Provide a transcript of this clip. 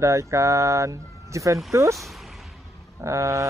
Ada ikan Juventus.